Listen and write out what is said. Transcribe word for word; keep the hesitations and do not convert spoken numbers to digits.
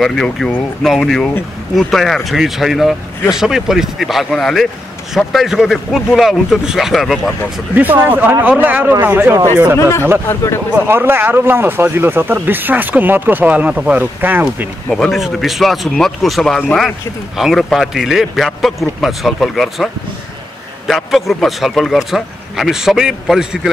गर्ने हो कि हो नहुने हो, ऊ तयार छ कि छैन, यो सबै परिस्थिति भएको हुनाले सत्ताइस गते को दुला हुन्छ त्यसको आधारमा भर पर्छ। विश्वास अनि अरूलाई आरोप लाउन एउटा एउटा प्रश्न ल, अरूलाई आरोप लाउन सजिलो छ, तर विश्वासको मतको सवालमा तपाईँहरू कहाँ उभिने? म भन्दैछु त, विश्वासको मतको सवालमा हाम्रो पार्टीले व्यापक रूपमा छलफल गर्छ, व्यापक रूपमा छलफल गर्छ। हामी सबै परिस्थितिलाई।